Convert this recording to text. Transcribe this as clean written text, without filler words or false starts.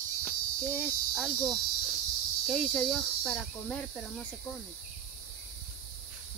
¿Qué es algo que hizo Dios para comer pero no se come?